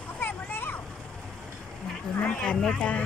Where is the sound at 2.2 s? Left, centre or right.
Centre.